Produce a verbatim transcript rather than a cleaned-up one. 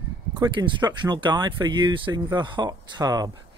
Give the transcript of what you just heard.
Quick instructional guide for using the hot tub.